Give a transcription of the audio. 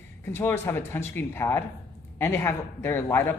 Controllers have a touchscreen pad, and they have their light up.